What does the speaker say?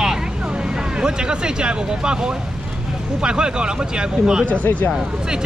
我食较细只的无500块，500块够人欲食的。你无欲食细只的？细。